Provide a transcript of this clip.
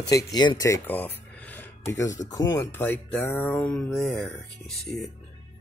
Take the intake off because the coolant pipe down there, can you see it?